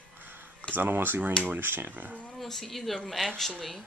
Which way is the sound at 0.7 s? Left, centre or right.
Right.